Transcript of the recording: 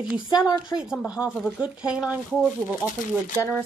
If you sell our treats on behalf of a good canine cause, we will offer you a generous